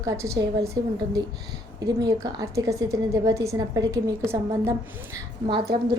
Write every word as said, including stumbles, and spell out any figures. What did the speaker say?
ఖర్చు చేయవలసి ఉంటుంది. ఇది మీ యొక్క ఆర్థిక స్థితిని దెబ్బతీసినప్పటికీ మీకు సంబంధం మాత్రం.